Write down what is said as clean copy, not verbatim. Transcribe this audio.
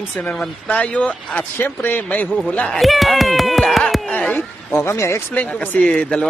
Na naman tayo at syempre may huhulaan. Ang hula ay, o kami, explain ko kasi dalawa.